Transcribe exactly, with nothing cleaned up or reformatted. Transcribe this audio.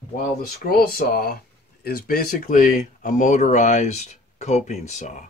While the scroll saw is basically a motorized coping saw.